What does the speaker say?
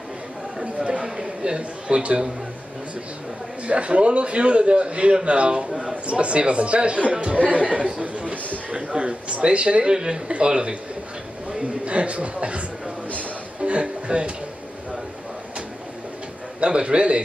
Yes. Who to? To all of you that are here now. Спасибо большое. Especially Especially Really. All of you. Thank you. No, but really,